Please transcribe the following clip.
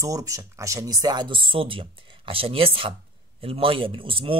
Absorption عشان يساعد الصوديوم عشان يسحب المية بال osmosis.